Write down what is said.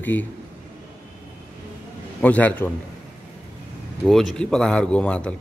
ఒకసారి చూడండి, రోజుకి 16 గోమాతలకి.